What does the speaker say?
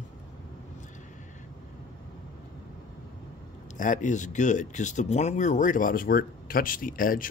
That is good, because the one we were worried about is where it touched the edge